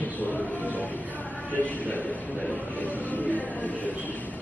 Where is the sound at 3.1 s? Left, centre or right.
Left.